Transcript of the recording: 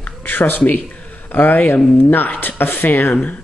Trust me, I am not a fan.